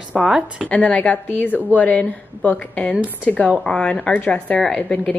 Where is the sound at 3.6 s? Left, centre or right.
Left.